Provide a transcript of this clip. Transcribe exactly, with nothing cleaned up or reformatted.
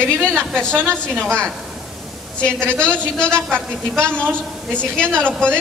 Que viven las personas sin hogar. Si entre todos y todas participamos exigiendo a los poderes